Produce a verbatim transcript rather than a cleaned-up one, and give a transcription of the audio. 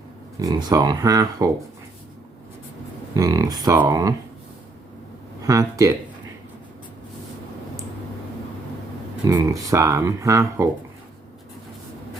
หนึ่งสองห้าหก หนึ่งสอง ห้าเจ็ด หนึ่งสามห้าหก